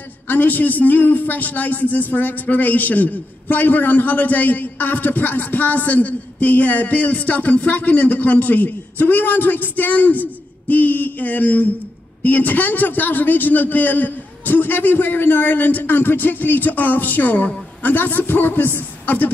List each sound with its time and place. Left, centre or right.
0.3 s a man's voice: left